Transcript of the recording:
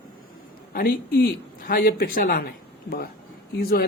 आणि ई हा एफ पेक्षा लहान आहे. बघा, ई जो आहे.